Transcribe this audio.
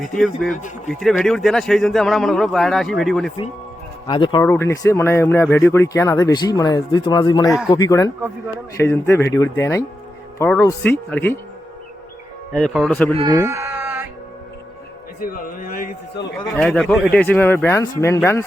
ভিতরে ভিডিও দেয় না, সেই জন্য আমরা মনে করো বাইরে আসি ভিডিও বানিয়েছি। আজ ফটো উঠে নিচ্ছে, মানে আমরা ভিডিও করি কেন আদে বেশি, মানে যদি তোমরা যদি মানে কপি করেন সেই জন্য ভিডিও করে দেয় নাই। ফটোটা উঠছি আর কি। এই যে ফটোটা ছবি নিয়ে। এই দেখো, এটা হচ্ছে branch, main branch.